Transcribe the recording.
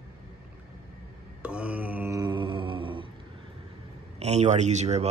Boom. And you already use your red.